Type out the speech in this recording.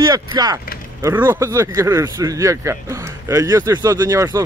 Века! Розыгрыш века! Если что-то не вошло.